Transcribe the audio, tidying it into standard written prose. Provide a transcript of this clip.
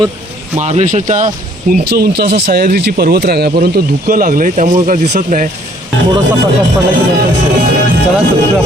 मार्लेश्वरच्या उंच उंच असा सह्याद्रीची पर्वतरांग आहे, परंतु धुकं लागलं आहे, त्यामुळे काय दिसत नाही. थोडासा प्रकाश पडला की नंतर दिसेल. चला तर.